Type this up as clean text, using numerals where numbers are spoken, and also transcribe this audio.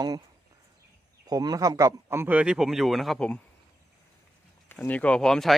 ผมนะครับกับอำเภอที่ผมอยู่นะครับผม อันนี้ก็พร้อมใช้